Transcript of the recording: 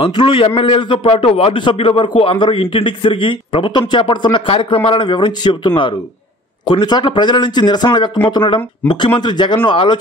మంత్రులు, ఎమ్మెల్యేలతో పాటు వార్డు సభ్యుల వరకు అందరూ ఇంటింటికి తిరిగి ప్రభుత్వం చేపడుతున్న కార్యక్రమాలను వివరించి చెబుతున్నారు. కొన్ని చోట్ల ప్రజల నుంచి నిరసనలు వ్యక్తమవుతుండడం ముఖ్యమంత్రి జగన్ను.